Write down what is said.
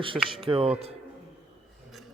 Кришечки от.